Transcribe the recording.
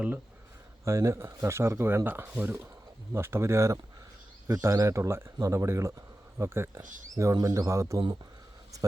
അതിന് കർഷകർക്ക് വേണ്ട ഒരു നഷ്ടപരിഹാരം കിട്ടാനായിട്ടുള്ള നടപടികൾ ഒക്കെ ഗവൺമെൻറ് ഭാഗത്തു നിന്നും.